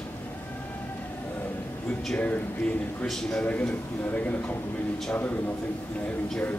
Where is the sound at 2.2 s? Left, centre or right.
Left.